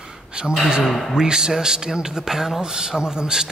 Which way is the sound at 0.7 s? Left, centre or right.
Centre.